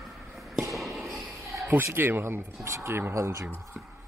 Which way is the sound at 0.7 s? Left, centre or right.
Centre.